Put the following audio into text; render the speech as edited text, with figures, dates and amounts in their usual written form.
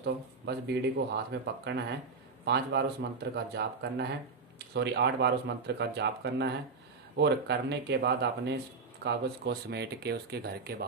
तो बस बीड़ी को हाथ में पकड़ना है, 5 बार उस मंत्र का जाप करना है, सॉरी 8 बार उस मंत्र का जाप करना है और करने के बाद आपने इस कागज़ को समेट के उसके घर के बाहर।